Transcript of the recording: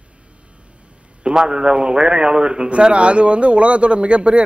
சும்மா அந்த உயரம் எவ்வளவு இருக்குன்னு சார்? அது வந்து உலகத்தோட மிகப்பெரிய